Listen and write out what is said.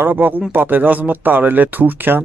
Ղարաբաղում պատերազմը տարել է Թուրքիան։